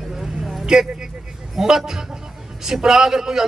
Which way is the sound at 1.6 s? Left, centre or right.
Centre.